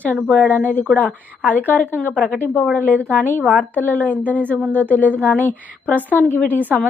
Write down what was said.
చనిపోయాడు అనేది కూడా అధికారికంగా ప్రకటింపబడలేదు. కానీ వార్తలలో ఎంత నిజముందో తెలియదు. కానీ ప్రస్తుతానికి వీటికి సంబంధించి.